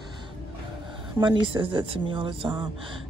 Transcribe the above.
My niece says that to me all the time.